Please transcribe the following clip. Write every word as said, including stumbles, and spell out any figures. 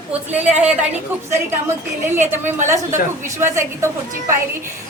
पोचलेले आहेत आणि खूप सारी कामं केलेली आहेत. त्यामुळे मला सुद्धा खूप विश्वास आहे की तो पुढची पायरी.